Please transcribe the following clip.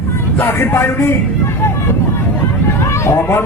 ลากขึ้นไปตรงนี้ ออกบอล